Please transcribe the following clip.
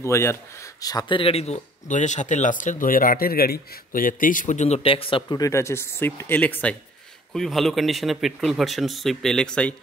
2007-এর গাড়ি, 2007-এর লাস্টের, 2008-এর গাড়ি, 2023 পর্যন্ত tax up to date আছে। সুইফট LXI, খুবই ভালো কন্ডিশনে petrol version Swift LXI।